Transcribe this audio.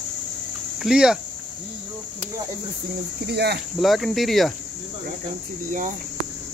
Clear. Iyo, clear, everything is clear. Black interior. Black interior.